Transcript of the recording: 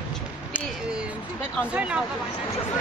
Bir, ben amcamı.